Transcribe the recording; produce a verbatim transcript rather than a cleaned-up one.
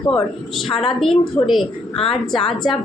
পর সারাদিন ধরে আর যা যা।